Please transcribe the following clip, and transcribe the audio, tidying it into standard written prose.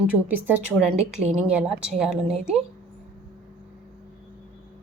చూపిస్తా చూడండి క్లీనింగ్ ఎలా చేయాలనేది.